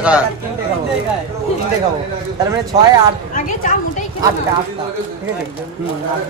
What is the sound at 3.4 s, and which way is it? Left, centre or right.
Speech, left.